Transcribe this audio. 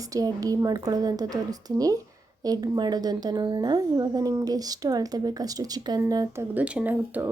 ಟೇಸ್ಟಿಯಾಗಿ ಮಾಡ್ಕೊಳ್ಳೋದು ಅಂತ ತೋರಿಸ್ತೀನಿ. ಹೇಗೆ ಮಾಡೋದು ಅಂತ ನೋಡೋಣ. ಇವಾಗ ನಿಮಗೆ ಎಷ್ಟು ಅಳತೆ ಬೇಕು ಅಷ್ಟು ಚಿಕನ್ನ ತೆಗೆದು ಚೆನ್ನಾಗಿ.